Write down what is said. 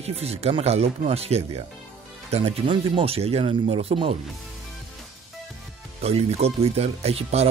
Έχει φυσικά μεγαλόπνοα σχέδια. Τα ανακοινώνει δημόσια για να ενημερωθούμε όλοι. Το ελληνικό Twitter έχει πάρα